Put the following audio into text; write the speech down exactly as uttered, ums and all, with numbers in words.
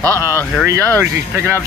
Uh-oh, here he goes. He's picking up.